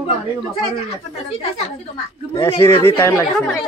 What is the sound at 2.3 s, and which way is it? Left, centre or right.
Speech, centre.